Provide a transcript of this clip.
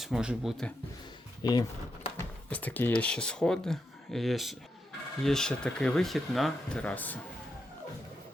Може бути. І ось такі є ще сходи, є ще такий вихід на терасу.